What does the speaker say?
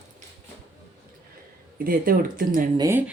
ఇదైతే ఉడుకుతుందండి.